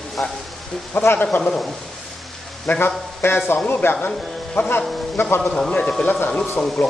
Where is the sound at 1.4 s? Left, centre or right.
Centre.